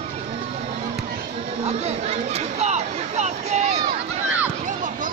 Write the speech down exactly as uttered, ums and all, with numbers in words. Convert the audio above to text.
Okey, buka, buka sikit.